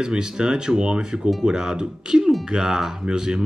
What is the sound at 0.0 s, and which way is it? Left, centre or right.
Speech, centre.